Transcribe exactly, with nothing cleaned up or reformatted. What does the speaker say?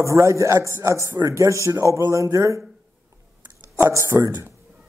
Right, Oxford, Gershon Oberlander, Oxford.